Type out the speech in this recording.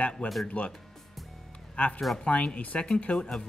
That weathered look. After applying a second coat of